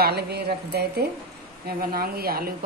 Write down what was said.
उबाले भी रख दे थे। मैं बनाऊंगी आलू।